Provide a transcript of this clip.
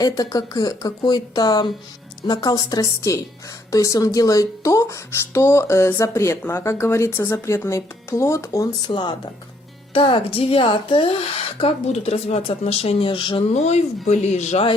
Это как какой-то накал страстей. То есть он делает то, что запретно. А как говорится, запретный плод, он сладок. Так, девятое. Как будут развиваться отношения с женой в ближайшем